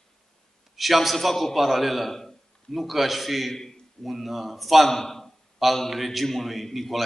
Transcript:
Și am să fac o paralelă, nu că aș fi un fan al regimului Nicolae.